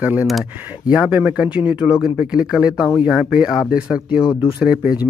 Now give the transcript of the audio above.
कर लेना है। यहाँ पे मैं continue to login पे क्लिक कर लेता हूँ। यहाँ पे आप देख सकते हो दूसरे पेज।